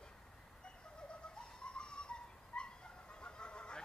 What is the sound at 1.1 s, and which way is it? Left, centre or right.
Dog, left.